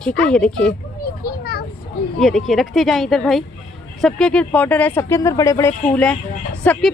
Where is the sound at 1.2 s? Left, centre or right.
Left.